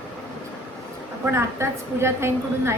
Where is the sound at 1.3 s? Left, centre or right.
Right.